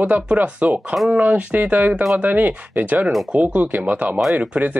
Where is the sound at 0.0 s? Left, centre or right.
Right.